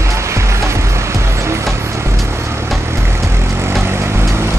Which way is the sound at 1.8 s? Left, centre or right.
Right.